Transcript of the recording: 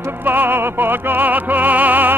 thou forgotten.